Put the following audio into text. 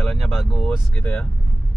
Jalannya bagus gitu ya.